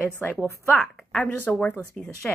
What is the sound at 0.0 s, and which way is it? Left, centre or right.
Speech, left.